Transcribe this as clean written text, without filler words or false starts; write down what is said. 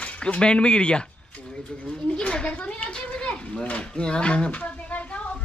Band में गिर गया। इनकी नजर तो नहीं लगी मुझे। मैं।